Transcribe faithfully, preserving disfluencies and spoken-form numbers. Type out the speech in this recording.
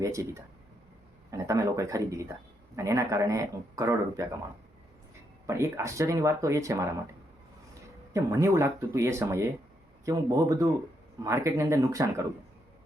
વેચી દીધા અને તમે લોકોએ ખરીદી લીધા અને એના કારણે હું કરોડો રૂપિયા કમાણો. પણ એક આશ્ચર્યની વાત તો એ છે મારા માટે કે મને એવું લાગતું હતું એ સમયે કે હું બહુ બધું માર્કેટની અંદર નુકસાન કરું છું.